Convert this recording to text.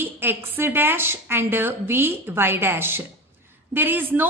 X dash and Vy dash. There is no